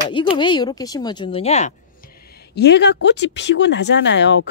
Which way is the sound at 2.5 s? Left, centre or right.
Left.